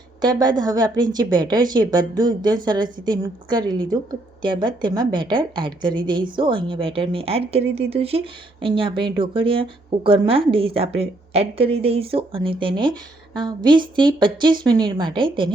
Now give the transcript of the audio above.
ત્યારબાદ હવે આપણે જે બેટર છે બધું એકદમ સરસ રીતે મિક્સ કરી લીધું. ત્યારબાદ તેમાં બેટર એડ કરી દઈશું. અહીંયા બેટર મેં એડ કરી દીધું છે. અહીંયા આપણે ઢોકળિયા કુકરમાં ડીશ આપણે એડ કરી દઈશું અને તેને 20થી 25 મિનિટ માટે તેને.